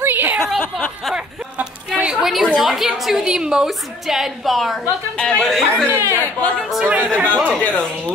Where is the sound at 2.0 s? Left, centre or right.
Centre.